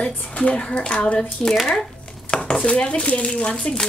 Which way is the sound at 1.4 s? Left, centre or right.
Centre.